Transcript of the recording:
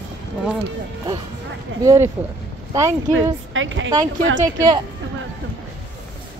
Wow. Beautiful. Thank you. Okay. Thank you. Take care. You're welcome.